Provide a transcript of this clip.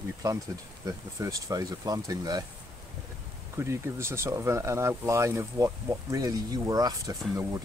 We planted the first phase of planting there. Could you give us a sort of an outline of what really you were after from the woodland?